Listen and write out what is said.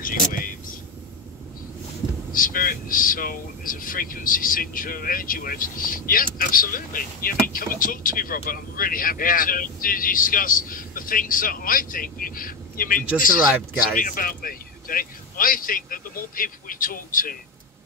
Waves. Spirit, soul is a frequency signature of energy waves. Yeah, absolutely. Yeah, I mean, come and talk to me, Robert. I'm really happy to discuss the things that I think. You mean, just arrived, guys. Something about me, okay? I think that the more people we talk to,